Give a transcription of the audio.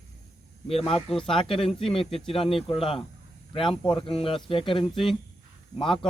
మీరు మాకు సహకరించి మేము తెచ్చినన్ని కూడా ప్రేమపూర్వకంగా స్వీకరించి మాకు.